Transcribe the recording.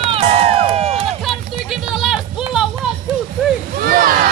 On the count of three, give it the loudest bula. One, two, three.